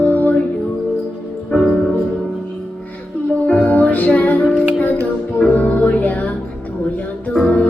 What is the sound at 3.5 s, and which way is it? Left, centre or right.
Music, left.